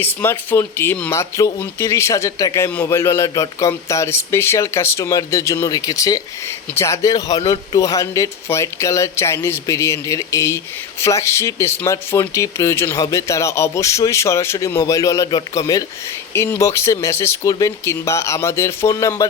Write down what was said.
স্মার্টফোনটি মাত্র 29,000 টাকায় মোবাইলওয়ালা.com তার স্পেশাল কাস্টমারদের জন্য রেখেছে। যাদের Honor 200 white colour Chinese ভেরিয়েন্টের এই ফ্ল্যাগশিপ স্মার্টফোনটি প্রয়োজন হবে, তারা অবশ্যই সরাসরি মোবাইলওয়ালা.কমের ইনবক্সে মেসেজ করবেন কিংবা আমাদের ফোন নাম্বার।